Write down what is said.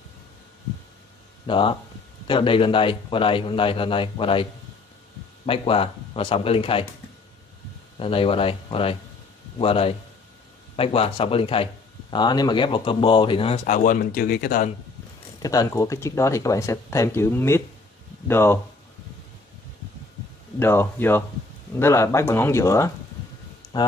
Đó, tức là đi lên đây, qua đây, lên đây, lên đây, qua đây, back qua và xong cái linkage. Lên đây, qua đây, qua đây, qua đây, back qua, xong cái linkage. Đó, nếu mà ghép vào combo thì nó, à quên, mình chưa ghi cái tên của cái chiếc đó thì các bạn sẽ thêm chữ middle đồ vô, tức là bắt bằng ngón giữa.